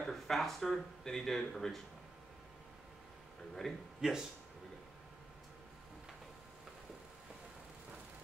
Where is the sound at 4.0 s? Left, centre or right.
Centre.